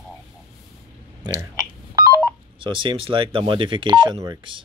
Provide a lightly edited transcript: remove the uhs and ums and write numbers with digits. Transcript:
There. So seems like the modification works.